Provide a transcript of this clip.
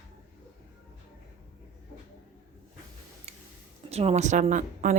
চুনো মাছ রান্না অনেক।